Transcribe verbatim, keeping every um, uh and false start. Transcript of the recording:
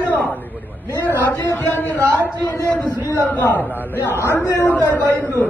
මේ රජය කියන්නේ රාජ්‍යය නේද ශ්‍රී ලංකාව? මේ ආණ්ඩුවේ උන්ටයි බයින්න ඕනේ.